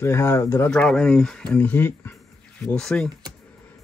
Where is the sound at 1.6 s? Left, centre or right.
Left.